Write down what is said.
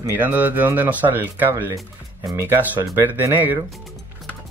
Mirando desde donde nos sale el cable, en mi caso el verde negro.